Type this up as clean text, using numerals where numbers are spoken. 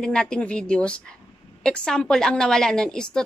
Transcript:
Nating videos. Example, ang nawala nun is